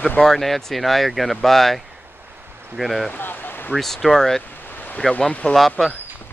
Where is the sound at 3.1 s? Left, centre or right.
Left.